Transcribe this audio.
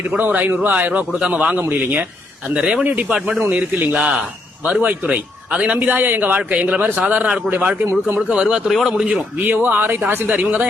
கூட ஒரு 500 ரூபா 1000 ரூபா கொடுக்காம வாங்க முடியலைங்க. அந்த ரெவன்யூ டிபார்ட்மெண்ட் ஒன்று இருக்கு இல்லைங்களா, வருவாய்த்துறை, அதை நம்பிதான் எங்க வாழ்க்கை. எங்களை மாதிரி சாதாரண ஆட்களுடைய வாழ்க்கை முழுக்க முழுக்க வருவாய்த்துறையோட முடிஞ்சிடும். விஏஓ, ஆர்ஐ, தாசில்தார் இவங்க தான்.